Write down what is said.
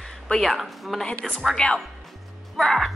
But yeah, I'm gonna hit this workout.